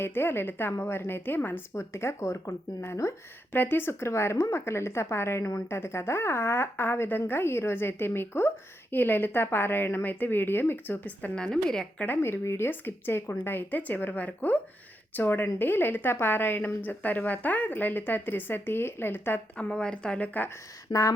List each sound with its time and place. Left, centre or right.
0.0 s a woman's voice: left
1.7 s a woman's voice: left
3.5 s a woman's voice: left
11.5 s a woman's voice: centre
11.9 s a woman's voice: left
19.5 s a woman's voice: centre